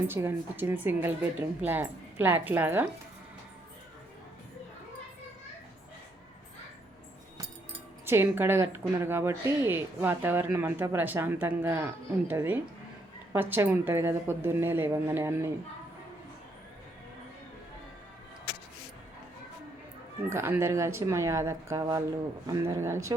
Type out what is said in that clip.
మంచిగా అనిపించింది. Single bedroom flat లాగా. చేను కాడ కట్టుకున్నారు కాబట్టి వాతావరణం అంతా ప్రశాంతంగా ఉంటుంది, పచ్చగా ఉంటుంది కదా పొద్దున్నే లేవంగానే అన్నీ. ఇంకా అందరు కలిసి మా యాదక్క వాళ్ళు అందరు కలిసి.